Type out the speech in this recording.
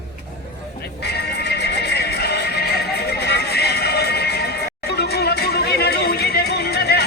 ಹುಡುಕುವ ಕುಡುಗಿನಳು ಎದೆಗುಂದದೆ.